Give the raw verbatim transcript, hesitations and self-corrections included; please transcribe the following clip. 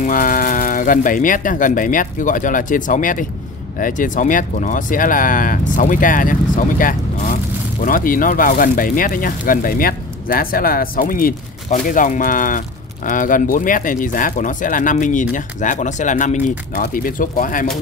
À, gần bảy mét nhá, gần bảy mét, cứ gọi cho là trên sáu mét đi. Đấy, trên sáu mét của nó sẽ là sáu mươi k nhá, sáu mươi k. Đó. Của nó thì nó vào gần bảy mét đấy nhá, gần bảy mét, giá sẽ là sáu mươi nghìn. Còn cái dòng mà à, gần bốn mét này thì giá của nó sẽ là năm mươi nghìn nhá, giá của nó sẽ là năm mươi nghìn. Đó thì bên shop có hai mẫu.